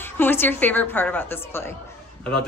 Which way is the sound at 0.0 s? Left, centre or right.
Centre.